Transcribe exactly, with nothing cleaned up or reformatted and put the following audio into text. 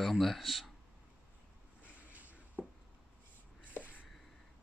Film this.